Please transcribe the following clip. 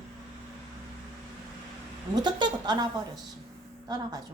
무턱대고 떠나버렸어. 떠나가지고.